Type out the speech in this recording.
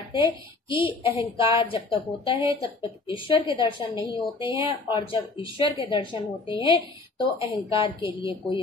है कि अहंकार जब तक होता है तब तक ईश्वर के दर्शन नहीं होते हैं, और जब ईश्वर के दर्शन होते हैं तो अहंकार के लिए कोई।